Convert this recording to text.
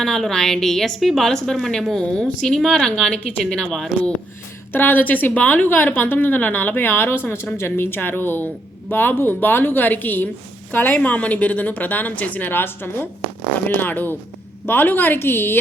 రాయండి. SP బాలసుబ్రహ్మణ్యము cinema రంగానికి చెందినవారు. తర్వాత వచ్చేసి బాలు గారు 1946వ సంవత్సరం జన్మించారు. బాలు గారికి కలైమామణి బిరుదును ప్రదానం చేసిన రాష్ట్రము తమిళనాడు. బాలుగారికి